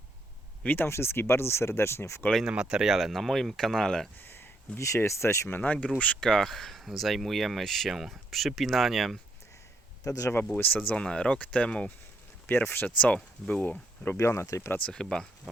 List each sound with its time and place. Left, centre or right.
0.6 s speech: left
2.5 s speech: centre
4.2 s speech: left
5.5 s speech: centre
10.0 s speech: left
10.4 s speech: centre
14.2 s speech: left
14.8 s speech: centre